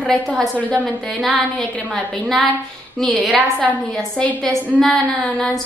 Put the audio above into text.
Restos absolutamente de nada, ni de crema de peinar, ni de grasas, ni de aceites, nada, nada, nada en su